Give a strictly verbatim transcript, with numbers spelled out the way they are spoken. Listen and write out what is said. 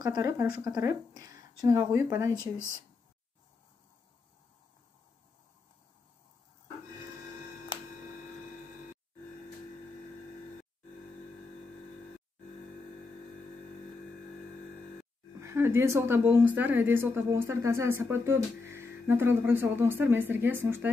Катары, порошок катары чыныга куюп, анан ичебиз. Ден соолукта болуңуздар, ден соолукта болуңуздар, таза, сапаттуу, натуралдуу продукция колдонуңуздар. Мен силерге сунуштайм.